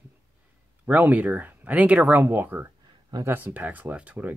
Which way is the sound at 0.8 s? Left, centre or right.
Right.